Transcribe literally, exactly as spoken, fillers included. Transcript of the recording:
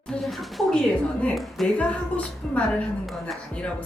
사실 학폭위에서는 내가 하고 싶은 말을 하는 거는 아니라고.